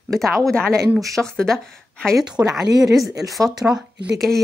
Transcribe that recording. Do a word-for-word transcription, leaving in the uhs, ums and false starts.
بتعود على انه الشخص ده هيدخل عليه رزق الفترة اللي جاية.